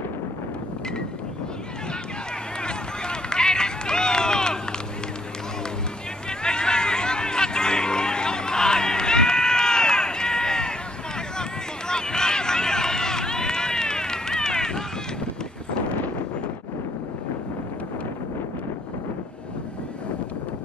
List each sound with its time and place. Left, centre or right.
2.6 s run: left
6.4 s a sound: centre
11.9 s run: centre